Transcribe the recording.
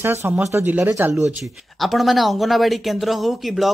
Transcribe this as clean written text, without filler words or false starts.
ସମସ୍ତ ଜିଲ୍ଲାରେ ଚାଲୁଅଛି। ଆପଣମାନେ ଅଙ୍ଗନବାଡି କେନ୍ଦ୍ର ହଉ କି ବ୍ଲକ।